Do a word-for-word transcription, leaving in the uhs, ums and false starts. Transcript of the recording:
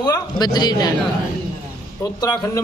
हुआ? बद्रीनारायण। उत्तराखंड।